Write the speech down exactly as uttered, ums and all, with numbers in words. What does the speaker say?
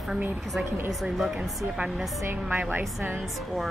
For me, because I can easily look and see if I'm missing my license or